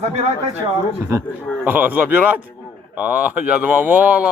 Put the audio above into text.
Забирайте чару. А, забирать? А, я думав, мало.